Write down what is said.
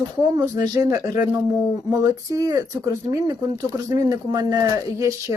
Сухому знежиреному молоці, цукрозаміннику. Ну, цукрозамінник у мене є ще.